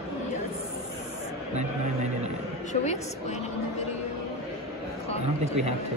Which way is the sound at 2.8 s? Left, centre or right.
Left.